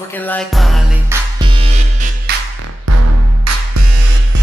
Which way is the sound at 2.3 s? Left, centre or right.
Right.